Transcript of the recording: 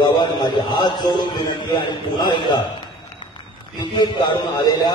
आणि माझी हात जोडून विनंती आहे आणि पुन्हा एकदा तिकीट काढून आलेल्या.